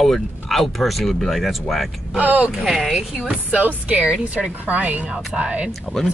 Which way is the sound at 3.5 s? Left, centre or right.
Right.